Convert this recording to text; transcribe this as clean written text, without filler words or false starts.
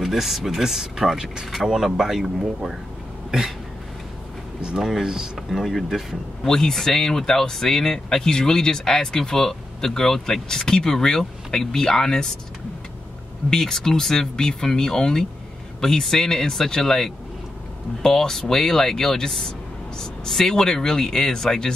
With this project, I want to buy you more. As long as you know you're different. What he's saying without saying it, like he's really just asking for the girl to like just keep it real, like be honest, be exclusive, be for me only. But he's saying it in such a like boss way, like yo, just say what it really is, like just.